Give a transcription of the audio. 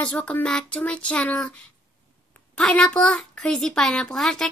Guys, welcome back to my channel. Pineapple, Crazy Pineapple, hashtag.